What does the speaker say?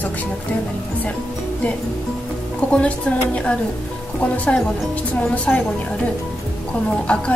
足しなくてはなりません。で、ここの質問にある、ここの最後の質問の最後にあるこの赤。